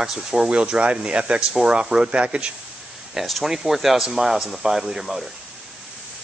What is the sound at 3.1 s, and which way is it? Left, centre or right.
Speech, centre.